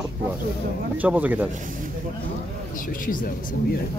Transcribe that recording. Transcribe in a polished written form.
Bular. Necha bozor ketadi? Shu 300 bo'lsa beradi.